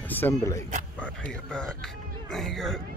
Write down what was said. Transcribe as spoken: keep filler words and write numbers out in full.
Assembly by Peter Burke. There you go.